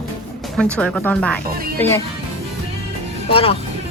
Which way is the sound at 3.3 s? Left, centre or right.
Centre.